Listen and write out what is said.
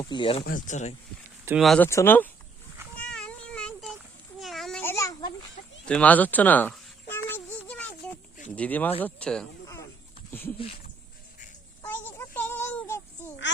Player মাছ ধরে। তুমি মাছ ধরছো না? তুমি মাছ ধরছো না? দিদি মাছ ধরছে।